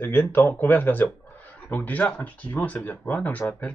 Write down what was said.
UN converge vers 0. Donc déjà, intuitivement, ça veut dire quoi? Donc je rappelle.